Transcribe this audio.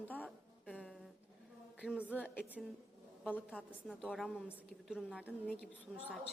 Kırmızı etin balık tatlısına doğranmaması gibi durumlarda ne gibi sonuçlar